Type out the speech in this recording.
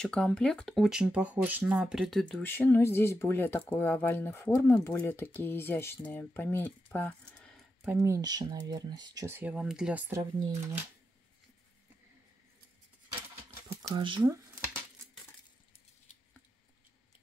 Комплект очень похож на предыдущий, но здесь более такой овальной формы, более такие изящные, поменьше, наверное. Сейчас я вам для сравнения покажу.